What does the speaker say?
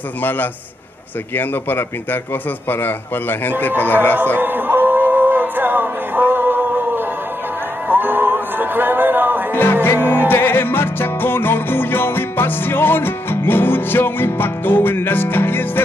Malas. Aquí ando para pintar cosas para la gente, para la raza. La gente marcha con orgullo y pasión, mucho impacto en las calles de